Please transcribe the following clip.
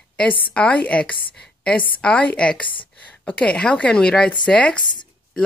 S-I-X, S-I-X. Okay, how can we write 6?